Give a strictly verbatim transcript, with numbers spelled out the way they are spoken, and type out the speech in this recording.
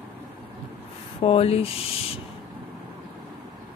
Foolish.